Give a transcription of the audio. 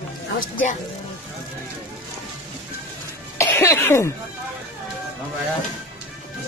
Awas, Ja.